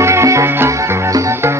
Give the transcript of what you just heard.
(no speech)